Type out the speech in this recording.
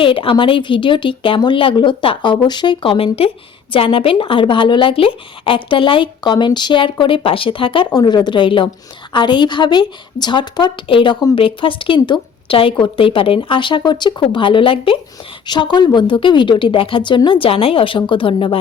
আমার এই ভিডিওটি কেমন লাগলো তা অবশ্যই কমেন্টে জানাবেন, আর ভালো লাগলে একটা like, comment, share করে পাশে থাকার অনুরোধ রইল। আর এইভাবে ঝটপট এইরকম ব্রেকফাস্ট কিন্তু ট্রাই করতেই পারেন। আশা করছি খুব ভালো লাগবে। সকল বন্ধুকে ভিডিওটি দেখার জন্য জানাই অসংখ্য ধন্যবাদ।